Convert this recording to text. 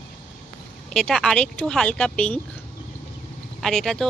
এটা আরেকটু হালকা পিঙ্ক, আর এটা তো